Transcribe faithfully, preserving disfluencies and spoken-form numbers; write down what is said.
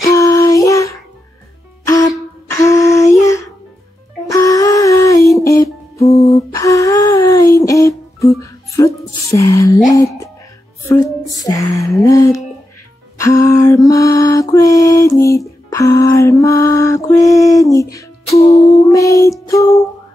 Papaya, papaya, pineapple, pineapple, fruit salad, fruit salad, pomegranate, pomegranate, tomato.